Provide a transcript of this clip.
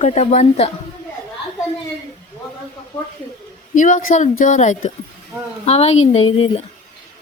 ಕಟ ಬಂತ. ಇವಾಗ ಸ್ವಲ್ಪ ಜೋರಾಯ್ತು, ಆವಾಗಿಂದ ಇರಲಿಲ್ಲ.